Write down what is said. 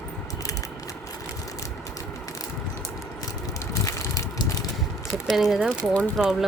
చెప్పాను కదా phone problem.